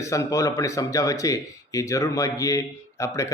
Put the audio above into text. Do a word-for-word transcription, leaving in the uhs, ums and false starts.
સંત પૌલ આપણને સમજાવે છે એ જરૂર માગીએ આપણે.